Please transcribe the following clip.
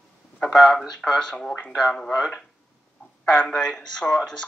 About this person walking down the road, and they saw a